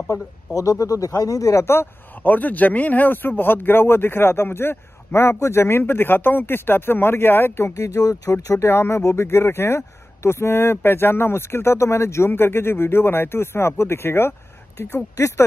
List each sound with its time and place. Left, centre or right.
0.6 s speech: left
2.1 s speech: left
8.0 s speech: left
8.6 s speech: left